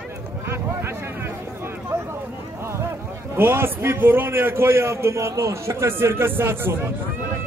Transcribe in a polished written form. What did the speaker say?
Бо аспи бурон якои Абдуманнон шакта серка 100 сомон.